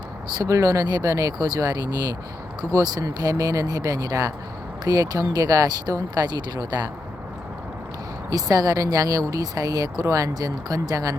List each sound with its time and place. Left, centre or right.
0.4 s speech: right
8.3 s speech: right